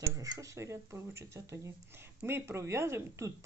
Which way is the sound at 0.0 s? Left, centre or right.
Centre.